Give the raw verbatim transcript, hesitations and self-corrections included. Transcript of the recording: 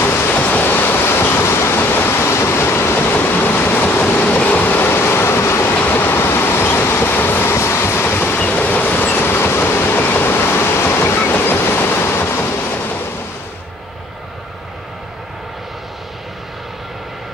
(no speech)